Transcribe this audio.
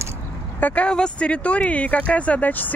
Какая у вас территория и какая задача